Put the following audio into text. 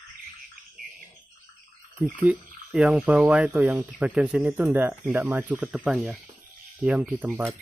Gigi yang bawah itu yang di bagian sini tuh ndak maju ke depan ya, diam di tempat.